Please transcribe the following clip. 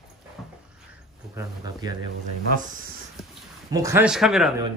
僕らの楽屋でございます。もう監視カメラのように。